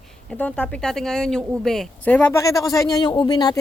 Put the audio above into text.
Ito ang topic natin ngayon, yung ube. So ipapakita ko sa inyo yung ube natin.